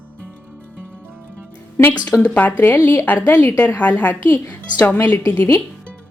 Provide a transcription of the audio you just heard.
Next ಒಂದು ಪಾತ್ರೆಯಲ್ಲಿ ಅರ್ಧ ಲೀಟರ್ ಹಾಲು ಹಾಕಿ ಸ್ಟವ್ ಮೇಲೆ ಇಟ್ಟಿದ್ದೀವಿ.